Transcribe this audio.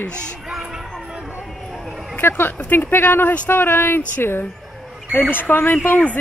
Tem que pegar no restaurante. Eles comem pãozinho.